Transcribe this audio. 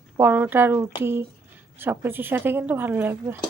পরোটা, রুটি সব কিছুর সাথে কিন্তু ভালো লাগবে।